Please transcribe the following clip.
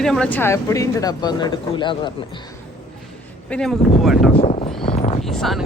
നമ്മളെ ചായപ്പൊടീന്റെ ഡബ്ബ ഒന്നും എടുക്കൂല എന്ന് പറഞ്ഞ് പിന്നെ നമുക്ക് പോവാട്ടോ. ഈ സാധനം.